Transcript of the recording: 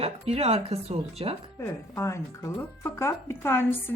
Biri arkası olacak. Evet, aynı kalıp. Fakat bir tanesini